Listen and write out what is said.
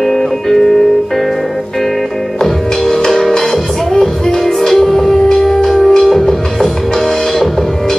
Không. Take these pills.